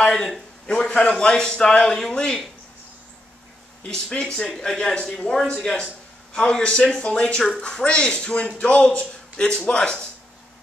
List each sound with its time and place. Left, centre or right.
0.0 s a man's voice: centre
3.8 s a man's voice: centre